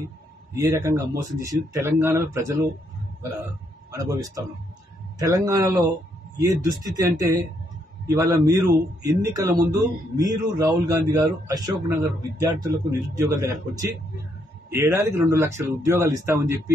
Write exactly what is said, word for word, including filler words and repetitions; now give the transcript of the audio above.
ఏ రకంగా మోసం చేసి తెలంగాణ ప్రజలు అనుభవిస్తా ఉన్నారు. తెలంగాణలో ఏ దుస్థితి అంటే ఇవాళ మీరు ఎన్నికల ముందు మీరు రాహుల్ గాంధీ గారు అశోక్ నగర్ విద్యార్థులకు నిరుద్యోగుల దగ్గరకు వచ్చి ఏడాదికి రెండు లక్షల ఉద్యోగాలు ఇస్తామని చెప్పి.